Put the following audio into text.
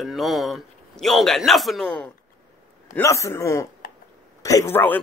On. You don't got nothing on. Nothing on. Paper route.